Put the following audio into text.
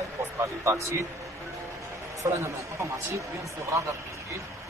Poste radio tactile، frein à main automatique، bien sûr radar كيف كيف.